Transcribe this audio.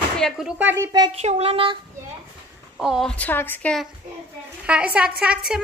Sofia, kunne du godt lide begge kjolerne? Ja. Åh, tak skat. Har I sagt tak til